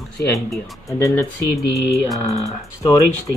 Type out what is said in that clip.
Si NB. And then let's see the storage.